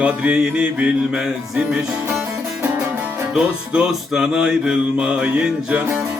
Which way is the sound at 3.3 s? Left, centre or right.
Centre.